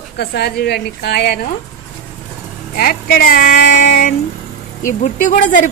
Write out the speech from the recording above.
ఒక్కసారి చూడండి కాయను. ఈ బుట్టి కూడా.